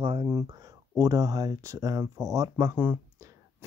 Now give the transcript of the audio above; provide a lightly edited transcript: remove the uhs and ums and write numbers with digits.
Oder halt vor Ort machen.